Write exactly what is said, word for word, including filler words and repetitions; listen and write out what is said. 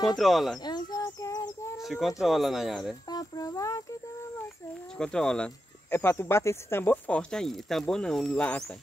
Controla. Eu só quero ter Se controla, Nayara. Pra provar que tu não você. Se controla. É pra tu bater esse tambor forte aí. Tambor não, lata.